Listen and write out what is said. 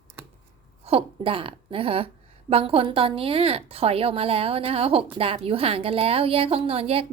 6 ดาบนะคะ บางคนตอนนี้ถอยออกมาแล้วนะคะ6ดาบอยู่ห่างกันแล้ว แยกห้องนอนแยก